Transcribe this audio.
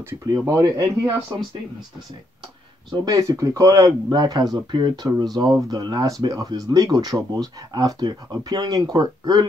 Plea about it, and he has some statements to say. So basically, Kodak Black has appeared to resolve the last bit of his legal troubles after appearing in court.